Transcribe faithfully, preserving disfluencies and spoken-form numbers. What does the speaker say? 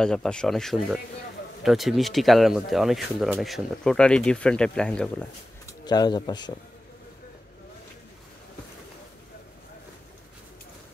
হাজার পাঁচশো, অনেক সুন্দর। এটা হচ্ছে মিষ্টি কালারের মধ্যে, অনেক সুন্দর, অনেক সুন্দর, totally different type লেহেঙ্গাগুলো, চার হাজার পাঁচশো।